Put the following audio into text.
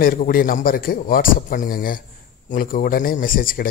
இருக்கக்கூடிய நம்பருக்கு வாட்ஸ்அப் பண்ணுங்கங்க. உங்களுக்கு உடனே மெசேஜ் கிடைக்கும்.